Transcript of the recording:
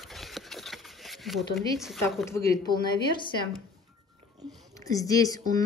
Вот он, видите, так вот выглядит полная версия. Здесь у